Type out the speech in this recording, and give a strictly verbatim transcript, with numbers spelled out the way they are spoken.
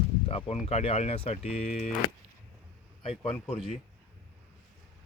तर आपण काडी आळण्यासाठी icon four G.